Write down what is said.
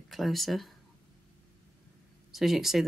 Closer. So as you can see,